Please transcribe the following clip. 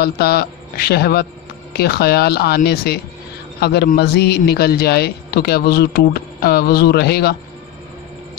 था, शहवत के ख़याल आने से अगर मज़ी निकल जाए तो क्या वज़ू रहेगा?